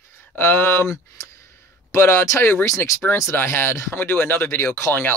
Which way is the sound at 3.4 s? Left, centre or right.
Left.